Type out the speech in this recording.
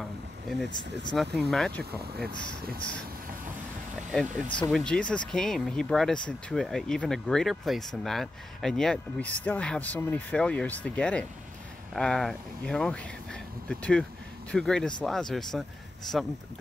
And it's nothing magical. And so when Jesus came, he brought us into even a greater place than that, and yet we still have so many failures to get it. The two greatest laws are something.